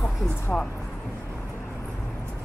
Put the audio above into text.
Fucking twat.